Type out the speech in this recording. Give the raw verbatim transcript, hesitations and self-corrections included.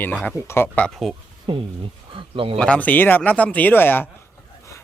นี่นะครับเคาะปะผุ ลอง มาทำสีนะครับรับทำสีด้วยอ่ะ